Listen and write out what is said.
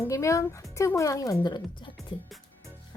넘기면 하트 모양이 만들어졌죠. 하트.